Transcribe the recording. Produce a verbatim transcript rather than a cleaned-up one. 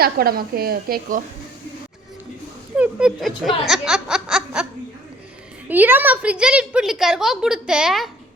ಹಾಕೊಡಮ್ಮ cake. ಇರಮ್ಮ, ಫ್ರಿಜ್ಜಲ್ಲಿ ಇಟ್ಬಿಡ್ಲಿ, ಕರ್ಗೋಗ್ಬಿಡುತ್ತೆ.